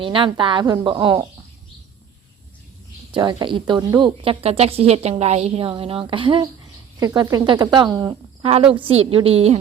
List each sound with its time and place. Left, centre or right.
0.0 s a woman's voice: right
3.1 s a woman's voice: centre